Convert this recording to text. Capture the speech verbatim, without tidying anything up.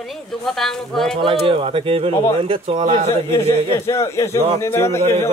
दुःख पाउनु परेको। नचलाइदियो भए त केही पनि हुँदैन थियो, चलाएर त बिग्रियो क्या। यसो यसो हुने बेलामा।